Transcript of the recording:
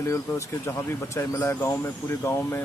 Level पर उसके जहाँ भी बच्चा मिला है गाँव में, पूरे गाँव में।